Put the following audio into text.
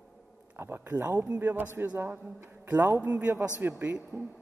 Aber glauben wir, was wir sagen? Glauben wir, was wir beten?